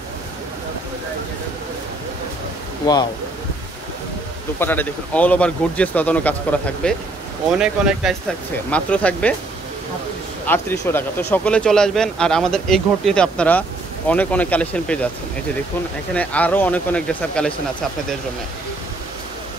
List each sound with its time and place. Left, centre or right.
2.8 s speech: centre
4.6 s speech: centre
10.4 s speech: centre
16.1 s speech: centre